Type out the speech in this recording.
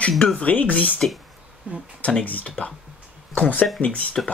Tu devrais exister. Ça n'existe pas. Concept n'existe pas.